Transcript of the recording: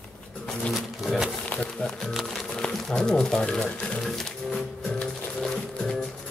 Блин, как-то. А, ну вот так, да.